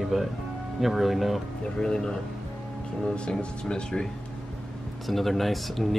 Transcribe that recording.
But you never really know. Never really know. It's one of those things, it's a mystery. It's another nice